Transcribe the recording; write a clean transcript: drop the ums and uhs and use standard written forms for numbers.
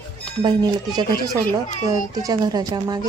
बहिणीला तिच्या घरी सोडलं, तर तिच्या घराच्या मागे.